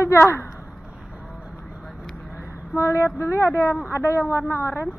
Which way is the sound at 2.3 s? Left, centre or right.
Left.